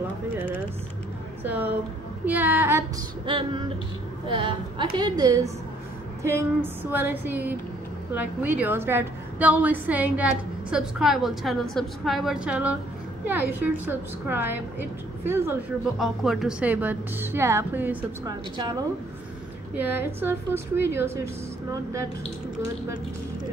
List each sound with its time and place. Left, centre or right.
1.4 s a woman's voice: centre
14.2 s a woman's voice: centre